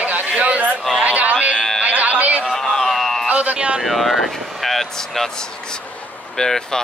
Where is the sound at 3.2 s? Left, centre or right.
Right.